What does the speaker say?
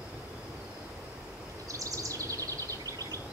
(no speech)